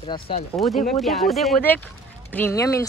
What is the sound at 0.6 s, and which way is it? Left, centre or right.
Speech, centre.